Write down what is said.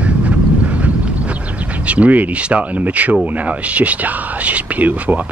It's really starting to mature now. It's just beautiful up